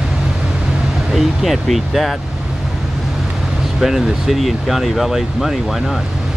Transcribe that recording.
Hey, you can't beat that. Spending the city and county of LA's money, why not?